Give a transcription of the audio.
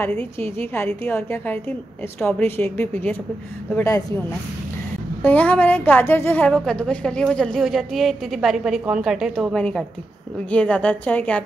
रही थी, चीज़ ही खा रही थी, और क्या खा रही थी, स्ट्रॉबेरी शेक भी पी लिया सब कुछ। तो बेटा ऐसे ही होना है। तो यहाँ मैंने गाजर जो है वो कद्दूकस कर ली, वो जल्दी हो जाती है। इतनी इतनी बारीक बारीक कौन काटे, तो मैं नहीं काटती। ये ज़्यादा अच्छा है कि आप।